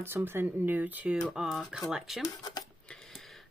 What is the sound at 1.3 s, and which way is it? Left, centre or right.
Speech, centre.